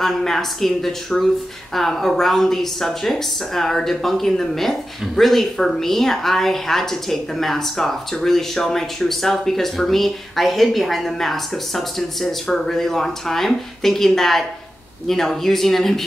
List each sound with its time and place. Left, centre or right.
0.0 s speech: centre